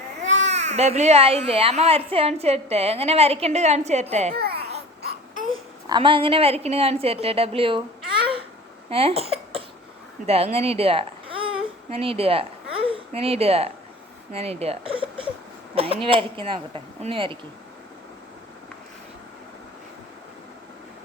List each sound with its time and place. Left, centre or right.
0.2 s speech: right
4.4 s speech: right
5.5 s speech: right
8.2 s babbling: right
8.9 s cough: right
10.2 s speech: right